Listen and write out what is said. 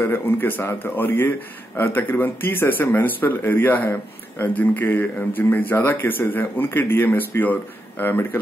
है उनके साथ। और ये तकरीबन 30 ऐसे म्यूनिसिपल एरिया हैं जिनमें ज्यादा केसेज हैं, उनके डीएमएसपी और मेडिकल।